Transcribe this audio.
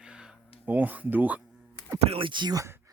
О, друг прилетів.